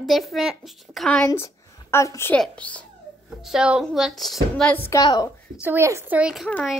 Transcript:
Different kinds of chips. So let's go. So we have three kinds.